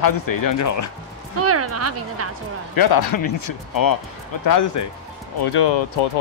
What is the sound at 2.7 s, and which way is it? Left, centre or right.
Speech, left.